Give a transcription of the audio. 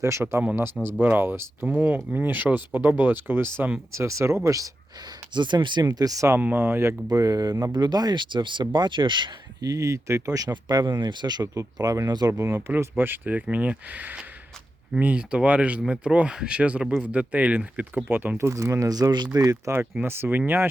Те, що там у нас назбиралось. Тому мені що сподобалось, коли сам це все робиш, за цим всім ти сам якби наблюдаєш, це все бачиш, і ти точно впевнений, все, що тут правильно зроблено. Плюс, бачите, як мені мій товариш Дмитро ще зробив детейлінг під капотом. Тут з мене завжди так насвинячено.